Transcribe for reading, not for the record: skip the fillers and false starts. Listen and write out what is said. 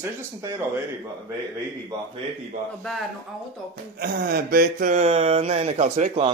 60 eiro vērtībā. No bērnu auto. Bet nē, nekāds reklāmas.